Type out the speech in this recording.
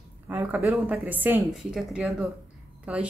Aí o cabelo quando tá crescendo, fica criando aquela